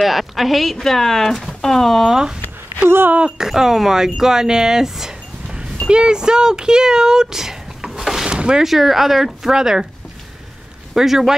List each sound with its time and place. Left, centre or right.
0.0 s speech: centre
2.0 s speech: centre
8.4 s a sound: centre
8.6 s speech: centre
11.0 s speech: centre